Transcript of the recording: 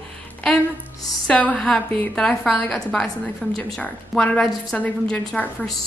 Am so happy that I finally got to buy something from Gymshark. Wanted to buy something from Gymshark for